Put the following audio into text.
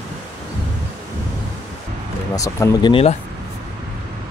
Dimasukkan beginilah.